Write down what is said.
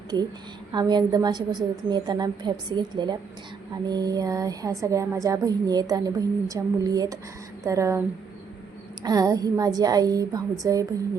की आम्ही एकदम असे बसत होतो. मी येताना फॅप्सी घेतलेल्या आणि ह्या सगळ्या माझ्या बहिणी आहेत आणि बहिणींच्या मुली आहेत. तर ही माझी आई, भाऊजय, बहिणी.